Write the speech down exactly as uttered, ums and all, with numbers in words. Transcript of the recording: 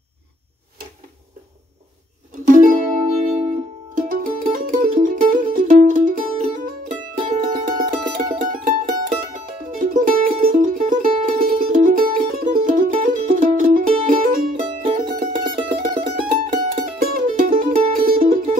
(no speech)